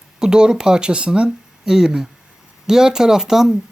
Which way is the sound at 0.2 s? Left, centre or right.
Centre.